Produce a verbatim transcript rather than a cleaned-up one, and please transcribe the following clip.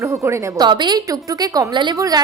করে নেব। তবে এই টুকটুকে কমলা লেবুর গাছ।